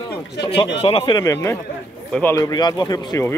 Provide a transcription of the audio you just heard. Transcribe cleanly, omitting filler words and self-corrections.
Só na feira mesmo, né? Pois valeu, obrigado, boa feira pro senhor, viu?